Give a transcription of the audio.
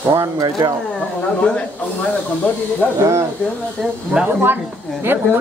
Có ăn 10 triệu. Ông nói là còn bớt đi đấy.